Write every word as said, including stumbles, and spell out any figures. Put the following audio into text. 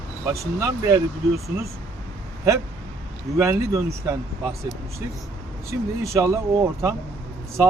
Başından beri biliyorsunuz hep güvenli dönüşten bahsetmiştik. Şimdi inşallah o ortam.